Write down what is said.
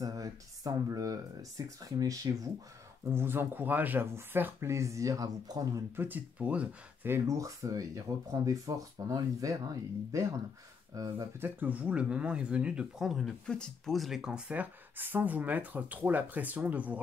qui semble s'exprimer chez vous. On vous encourage à vous faire plaisir, à vous prendre une petite pause. Vous savez, l'ours, il reprend des forces pendant l'hiver, hein, il hiberne. Peut-être que vous, le moment est venu de prendre une petite pause, les cancers, sans vous mettre trop la pression de vous